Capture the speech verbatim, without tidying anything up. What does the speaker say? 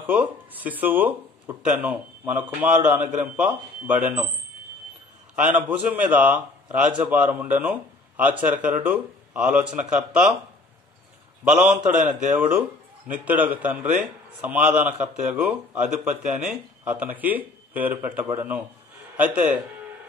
శిశువు పుట్టెను, మన కుమారుడు అనుగ్రహింపబడెను. ఆయన భుజం మీద రాజ్యభారముండెను. ఆశ్చర్యకరుడు, ఆలోచనకర్త, బలవంతుడైన దేవుడు, నిత్యుడగు తండ్రి, సమాధానకర్తయగు అధిపతి అని అతనికి పేరు పెట్టబడెను. అయితే.